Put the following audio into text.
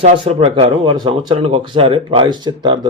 శాస్త్ర ప్రకారం వారు సంవత్సరానికి ఒకసారి ప్రాయశ్చిత్తార్థ.